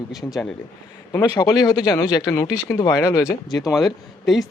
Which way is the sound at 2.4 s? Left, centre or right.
Left.